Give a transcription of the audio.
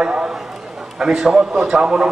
আমি সমস্ত।